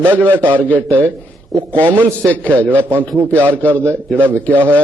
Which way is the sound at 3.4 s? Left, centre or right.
Right.